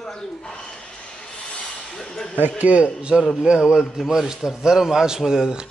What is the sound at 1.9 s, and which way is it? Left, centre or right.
Speech, centre.